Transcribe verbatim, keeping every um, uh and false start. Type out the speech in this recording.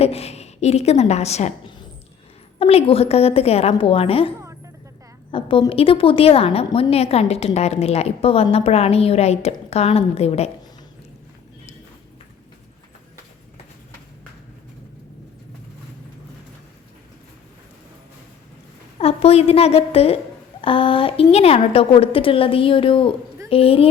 ഇരിക്കുന്നുണ്ട് ആശാൻ. നമ്മൾ ഈ ഗുഹക്കകത്ത് കയറാൻ പോവാണ്. അപ്പം ഇത് പുതിയതാണ്, മുന്നേ കണ്ടിട്ടുണ്ടായിരുന്നില്ല. ഇപ്പോൾ വന്നപ്പോഴാണ് ഈ ഒരു ഐറ്റം കാണുന്നത് ഇവിടെ. അപ്പോൾ ഇതിനകത്ത് ഇങ്ങനെയാണ് കേട്ടോ കൊടുത്തിട്ടുള്ളത്. ഈ ഒരു ഏരിയ.